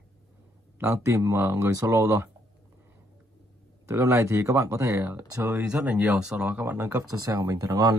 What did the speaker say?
Đang tìm người solo rồi. Tựa game này thì các bạn có thể chơi rất là nhiều, sau đó các bạn nâng cấp cho xe của mình thật là ngon.